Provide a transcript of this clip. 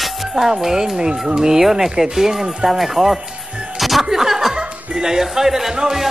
Está bueno, y sus millones que tienen está mejor. ¿Y la Yajaira, la novia?